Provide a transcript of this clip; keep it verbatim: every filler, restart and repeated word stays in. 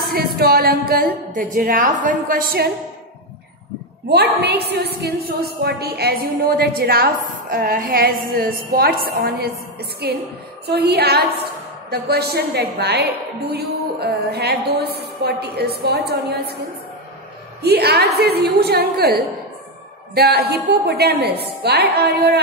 His tall uncle, the giraffe, one question. What makes your skin so spotty? As you know that giraffe uh, has uh, spots on his skin. So he asked the question that why do you uh, have those spotty, uh, spots on your skin? He asked his huge uncle, the hippopotamus, why are your